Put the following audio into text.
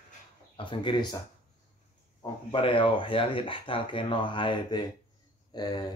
Af Ingiriisa waan ku barayaa, waa waxyaalihii dhextaalkeennoo ahaaye dee.